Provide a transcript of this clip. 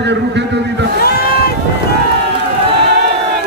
রুখে যদি।